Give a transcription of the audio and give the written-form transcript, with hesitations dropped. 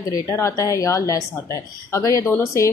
Greater आता है या लेस आता है। अगर ये दोनों सेम।